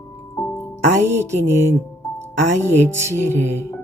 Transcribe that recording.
아이에게는 아이의 지혜를.